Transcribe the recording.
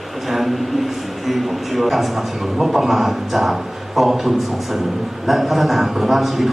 เพราะฉะนั้นนี่คือสิ่งที่ผมเชื่อว่า การสนับสนุนงบประมาณจากกองทุนส่งเสริม และพัฒนาคุณภาพชีวิต